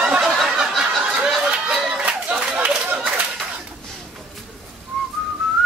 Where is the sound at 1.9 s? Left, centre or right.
Right.